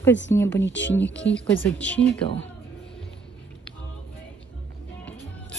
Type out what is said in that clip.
Coisinha bonitinha aqui, coisa antiga, ó.